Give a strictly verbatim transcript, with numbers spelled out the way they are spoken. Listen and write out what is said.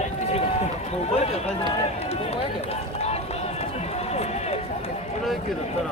高校野球は大変。プロ野球だったら。